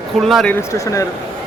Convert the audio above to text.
Khulna rail স্টেশনের।